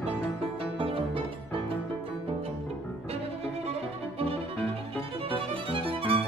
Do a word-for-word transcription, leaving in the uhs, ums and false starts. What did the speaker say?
(no speech)